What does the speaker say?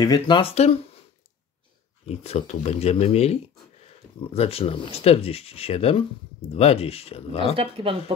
19. I co tu będziemy mieli? Zaczynamy. 47, 22. Zdrapki mamy.